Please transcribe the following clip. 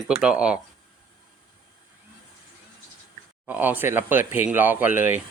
ปุ๊บเราออก พอออกเสร็จเราเปิดเพลงรอก่อนเลย